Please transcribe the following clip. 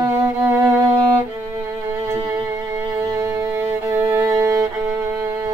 Do it again.